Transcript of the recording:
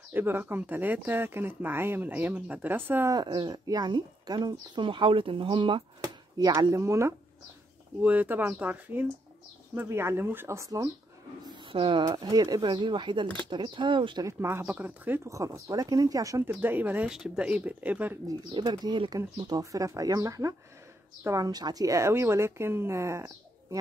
إبرة رقم 3 كانت معايا من أيام المدرسة، يعني كانوا في محاولة إن هم يعلمونا، وطبعا انتوا عارفين ما بيعلموش أصلا، فهي الإبرة دي الوحيدة اللي اشتريتها، واشتريت معاها بكرة خيط وخلاص. ولكن انت عشان تبدأي بلاش تبدأي بالإبر دي، الإبر دي هي اللي كانت متوفرة في أيامنا إحنا، طبعا مش عتيقة قوي، ولكن.